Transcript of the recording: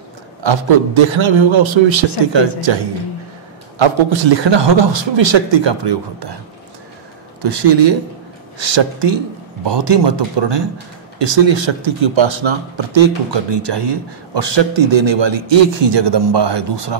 आपको देखना भी होगा उसमें भी शक्ति का चाहिए, आपको कुछ लिखना होगा उसमें भी शक्ति का प्रयोग होता है। तो इसीलिए शक्ति बहुत ही महत्वपूर्ण है। इसीलिए शक्ति की उपासना प्रत्येक को करनी चाहिए और शक्ति देने वाली एक ही जगदम्बा है, दूसरा।